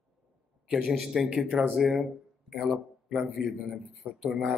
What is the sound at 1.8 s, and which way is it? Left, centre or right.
Speech, centre.